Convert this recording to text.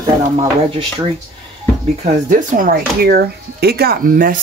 That on my registry, because this one right here, it got messed.